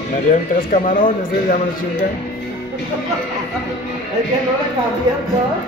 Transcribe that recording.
Me dieron tres camarones, ¿eh? Ya me los chingué. Es que no le cambié, pues.